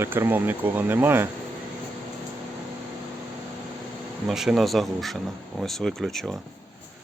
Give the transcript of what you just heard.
За кермом нікого немає. Машина заглушена. Ось виключила.